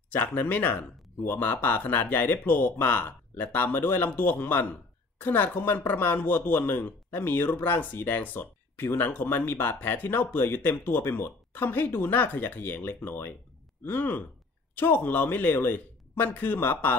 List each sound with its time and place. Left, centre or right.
0.1 s speech: left